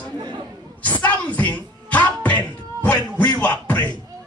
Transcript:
Something happened when we were praying.